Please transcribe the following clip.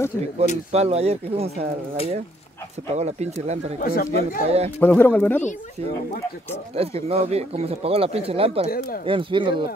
Picó el palo ayer que fuimos allá. Se apagó la pinche lámpara y fuimos subiendo para allá. ¿Cuando fueron al venado? Sí, es que no vi, como se apagó la pinche lámpara, íbamos subiendo.